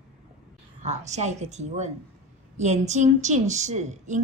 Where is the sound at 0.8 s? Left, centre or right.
Right.